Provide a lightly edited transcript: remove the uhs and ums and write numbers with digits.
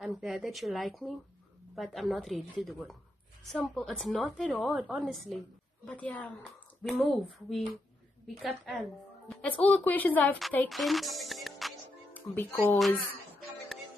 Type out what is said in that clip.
I'm glad that you like me, but I'm not ready to do it. Simple. It's not that hard, honestly. But yeah, we move. We cut on. That's all the questions I've taken because.